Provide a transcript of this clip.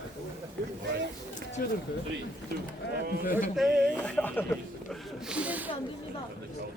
찍어드릴까요? 기대면 안 됩니다.